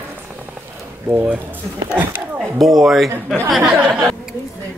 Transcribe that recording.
Boy. Boy.